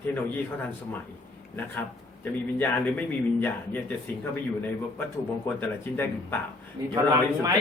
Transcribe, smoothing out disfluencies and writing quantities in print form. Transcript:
เทคโนโลยีเขาทันสมัยนะครับ จะมีวิญญาณหรือไม่มีวิญญาณเนี่ยจะสิงเข้าไปอยู่ในวัตถุมงคลแต่ละชิ้นได้หรือเปล่า มีพลังไหม